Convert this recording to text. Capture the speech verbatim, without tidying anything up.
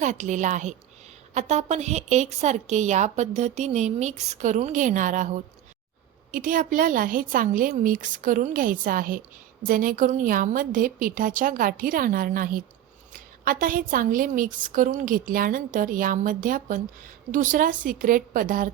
घातलेला आहे. आता आपण हे एकसारखे या पद्धतीने मिक्स करून घेणार आहोत. इथे आपल्याला हे चांगले मिक्स करून घ्यायचं आहे, जेणेकरून यामध्ये पिठाच्या गाठी राहणार नाहीत. आता हे चांगले मिक्स करून घेतल्यानंतर यामध्ये आपण दुसरा सिक्रेट पदार्थ.